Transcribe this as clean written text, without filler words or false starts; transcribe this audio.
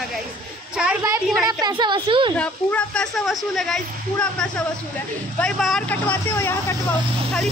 Guys चाय भाई पूरा पैसा वसूल। हाँ, पूरा पैसा वसूल है गाइस, पूरा पैसा वसूल है भाई। बाहर कटवाते हो, यहाँ कटवाओ, खाली।